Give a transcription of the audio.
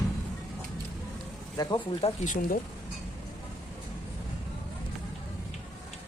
দেখো ফুলটা কি সুন্দর।